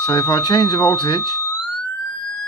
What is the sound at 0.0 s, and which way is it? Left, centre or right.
Speech, left.